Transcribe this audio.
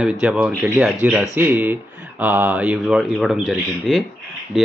విద్యాభవన్కి వెళ్ళి అర్జీ రాసి ఇవ్వడం జరిగింది.